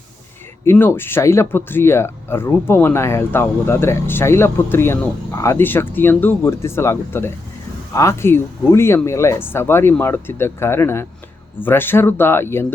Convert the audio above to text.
ಇನ್ನು ಶೈಲಪುತ್ರಿಯ ರೂಪವನ್ನು ಹೇಳ್ತಾ ಹೋಗೋದಾದರೆ, ಶೈಲಪುತ್ರಿಯನ್ನು ಆದಿಶಕ್ತಿಯೆಂದೂ ಗುರುತಿಸಲಾಗುತ್ತದೆ. ಆಕೆಯು ಗೂಳಿಯ ಮೇಲೆ ಸವಾರಿ ಮಾಡುತ್ತಿದ್ದ ಕಾರಣ ವೃಷಾರೂಢ ಎಂದು.